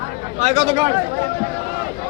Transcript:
কত?